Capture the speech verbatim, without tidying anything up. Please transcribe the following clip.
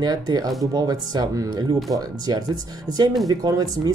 Дубовець Люб Дзєрзиць, Земін виконувач.